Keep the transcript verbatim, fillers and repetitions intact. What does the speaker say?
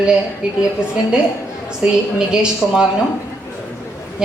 P T A president Shri Nikesh കുമാറിനും.